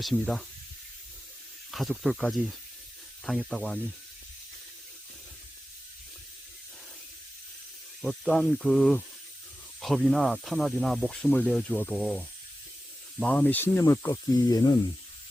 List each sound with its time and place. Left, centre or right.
0.0 s speech: centre
1.7 s speech: centre
8.0 s speech: centre